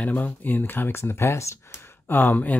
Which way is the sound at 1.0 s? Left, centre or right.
Left.